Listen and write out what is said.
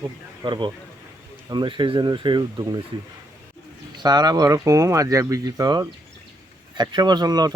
পারবো, আমরা সেই জন্য সেই উদ্যোগ নিয়েছি। সারা বড় কম আজ বিগত 100 বছর।